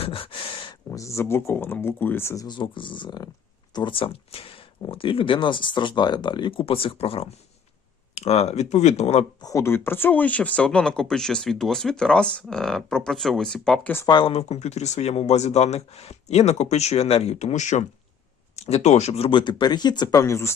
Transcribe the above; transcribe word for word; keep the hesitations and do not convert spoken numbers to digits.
Ось, заблоковано, блокується зв'язок з е, творцем. От, і людина страждає далі, і купа цих програм. Е, Відповідно, вона по ходу відпрацьовуючи, все одно накопичує свій досвід, раз, е, пропрацьовує ці папки з файлами в комп'ютері своєму в базі даних і накопичує енергію, тому що для того, щоб зробити перехід, це певні зусилля.